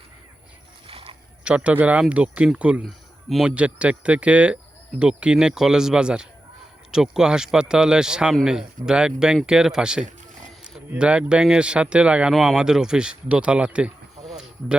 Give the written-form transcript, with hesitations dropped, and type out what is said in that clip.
চট্টগ্রাম দক্ষিণকুল মসজিদ টেক থেকে দক্ষিণে কলেজ বাজার, চক্ষু হাসপাতালের সামনে ব্র্যাক ব্যাংকের পাশে, ব্র্যাক ব্যাংকের সাথে লাগানো আমাদের অফিস দোতলাতে।